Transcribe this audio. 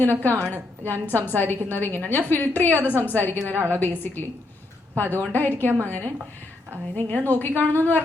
ഇങ്ങനൊക്കെ ആണ് ഞാൻ സംസാരിക്കുന്നത്. ഇങ്ങനെയാണ് ഞാൻ ഫിൽട്ടർ ചെയ്യാതെ സംസാരിക്കുന്ന ഒരാളാണ് ബേസിക്കലി. അപ്പം അതുകൊണ്ടായിരിക്കാം അങ്ങനെ. അതിനെങ്ങനെ നോക്കിക്കാണുന്നു.